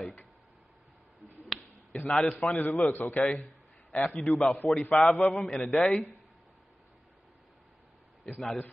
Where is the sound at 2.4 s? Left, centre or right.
Left.